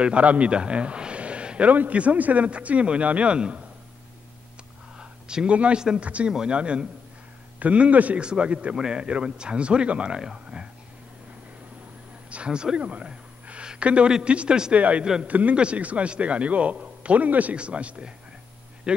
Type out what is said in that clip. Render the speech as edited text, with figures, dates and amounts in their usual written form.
바랍니다. 예. 여러분, 기성세대는 특징이 뭐냐면, 진공관 시대는 특징이 뭐냐면 듣는 것이 익숙하기 때문에 여러분 잔소리가 많아요. 예. 잔소리가 많아요. 근데 우리 디지털 시대의 아이들은 듣는 것이 익숙한 시대가 아니고 보는 것이 익숙한 시대예요.